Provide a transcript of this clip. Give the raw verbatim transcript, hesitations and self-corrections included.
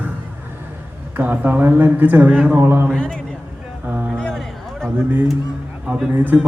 കാട്ടാളനിൽ എനിക്ക് ചെറിയ റോളാണ്. അതിനി അഭിനയിച്ച്.